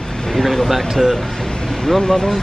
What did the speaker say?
We're gonna go back to